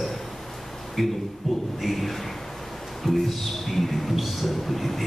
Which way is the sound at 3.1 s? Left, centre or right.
Centre.